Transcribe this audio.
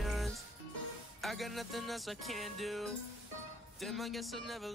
I got nothing else I can do. Damn, I guess I never.